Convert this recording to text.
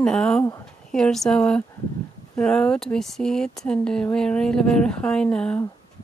Now, here's our road, we see it, and we're really very high now.